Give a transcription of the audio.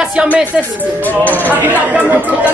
Hacía meses. Aquí la.